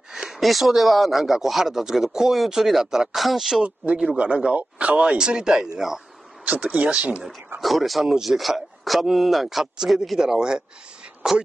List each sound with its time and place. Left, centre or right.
0.1 s speech: centre
3.6 s speech: right
6.4 s speech: right
7.6 s speech: centre